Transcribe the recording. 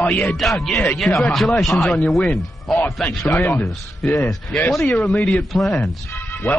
Oh, yeah, Doug, yeah. Congratulations on your win. Oh, thanks, Doug. Tremendous, yes. Yes. What are your immediate plans? Well,